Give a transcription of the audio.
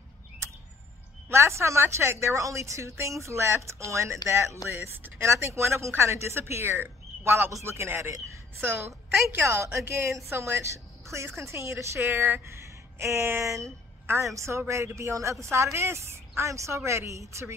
Last time I checked, there were only 2 things left on that list, and I think one of them kind of disappeared while I was looking at it. So thank y'all again so much. Please continue to share, and I am so ready to be on the other side of this. I am so ready to